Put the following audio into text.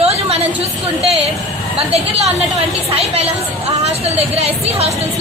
రోజు మనం చూసుకుంటే మన దగ్గరలో ఉన్నటువంటి సాయి ప్యాలెస్ హాస్టల్ దగ్గర ఎస్సీ హాస్టల్స్.